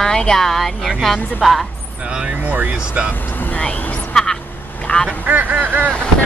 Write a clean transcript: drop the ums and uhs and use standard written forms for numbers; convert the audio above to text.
My God, here comes a bus. Not anymore, he's stopped. Nice. Ha! Got him.